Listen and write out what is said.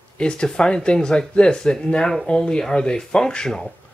is to find things like this that not only are they functional,